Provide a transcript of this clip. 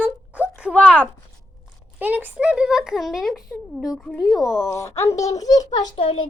Kıvam. Benimkisine bir bakın. Benimkisi dökülüyor. Ama benimki de ilk başta öyle.